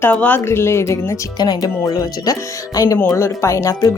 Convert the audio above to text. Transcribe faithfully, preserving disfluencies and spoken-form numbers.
തവ grill ചെയ്തിരിക്കുന്ന chicken അതിന്റെ മുകളിൽ വെച്ചിട്ട് അതിന്റെ മുകളിൽ ഒരു പൈനാപ്പിൾ.